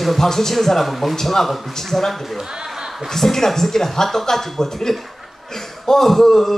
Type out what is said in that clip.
지금 박수 치는 사람은 멍청하고 미친 사람들이에요. 그 새끼나 그 새끼나 다 똑같지 뭐. 어허.